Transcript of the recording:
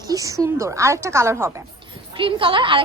কি সুন্দর। আরেকটা কালার হবে ক্রিম কালার। আর।